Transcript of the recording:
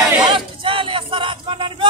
Arrest చేయాలి SR యాజమాన్యాన్ని.